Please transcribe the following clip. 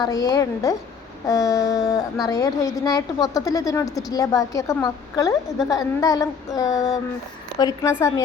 നിറയെ ഉണ്ട്. നിറയെ ഇതിനായിട്ട് മൊത്തത്തിൽ ഇതിനെടുത്തിട്ടില്ല. ബാക്കിയൊക്കെ മക്കൾ ഇത് എന്തായാലും ഒരുക്കുന്ന സമയത്ത്.